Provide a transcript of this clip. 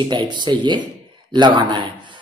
Type से ये लगाना है।